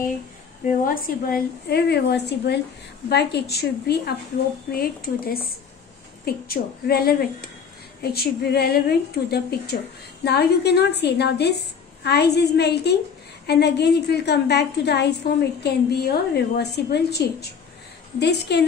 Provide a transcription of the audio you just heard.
Reversible, irreversible, but it should be appropriate to this picture, relevant. It should be relevant to the picture. Now you cannot say, now this ice is melting and again it will come back to the ice form. It can be a reversible change. This cannot.